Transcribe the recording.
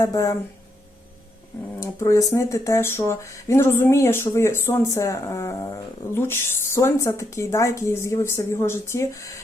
Прояснити те, що він розуміє, що ви сонце, луч сонця такий, да, який з'явився в його житті.